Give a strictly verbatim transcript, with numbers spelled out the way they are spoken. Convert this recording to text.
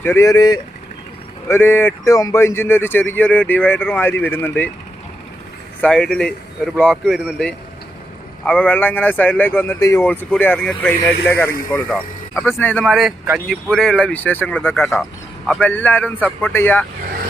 ചെറിയൊരു ഒരു എട്ട് ഒമ്പത് ഇഞ്ചിന്റെ ഒരു ചെറിയൊരു ഡിവൈഡർ മാതിരി വരുന്നുണ്ട്. സൈഡിൽ ഒരു ബ്ലോക്ക് വരുന്നുണ്ട്. അപ്പോൾ വെള്ളം ഇങ്ങനെ സൈഡിലേക്ക് വന്നിട്ട് ഈ ഹോൾസിൽ കൂടി ഇറങ്ങി ഡ്രെയിനേജിലേക്ക് ഇറങ്ങിക്കോളൂ കേട്ടോ. അപ്പോൾ സ്നേഹിതന്മാരെ, കഞ്ഞിപ്പുരയുള്ള വിശേഷങ്ങൾ ഇതൊക്കെ കേട്ടോ. അപ്പോൾ എല്ലാവരും സപ്പോർട്ട് ചെയ്യുക.